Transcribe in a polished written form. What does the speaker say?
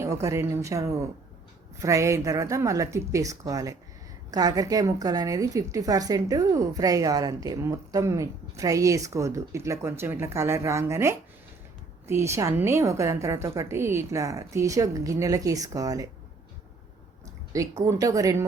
ఒక 2 నిమిషాలు ఫ్రై అయిన తర్వాత మళ్ళీ తిప్పేసుకోవాలి. కాకరకాయ ముక్కలు అనేది 50% ఫ్రై కావాలంతే, మొత్తం ఫ్రై చేసుకోవద్దు. ఇట్లా కొంచెం ఇట్లా కలర్ రాగానే తీసి అన్నీ ఒకదాని తర్వాత ఒకటి ఇట్లా తీసి ఒక గిన్నెలోకి వేసుకోవాలి. ఎక్కువ ఉంటే ఒక 2-3.